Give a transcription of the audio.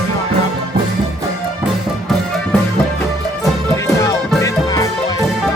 พี่น้องครับ นี่เจ้าเพชรพารวย